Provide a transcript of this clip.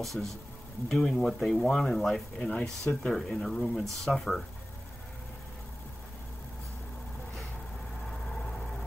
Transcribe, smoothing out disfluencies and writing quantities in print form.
Is doing what they want in life, and I sit there in a room and suffer.